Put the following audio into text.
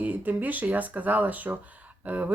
І тим більше я сказала, що ви.